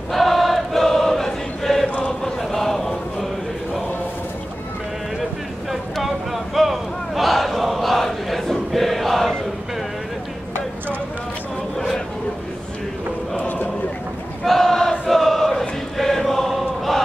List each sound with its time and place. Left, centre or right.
0.1 s choir: centre
1.9 s chant: left
2.2 s a sound: centre
6.0 s battle cry: centre
14.4 s crowd: centre
16.0 s chant: centre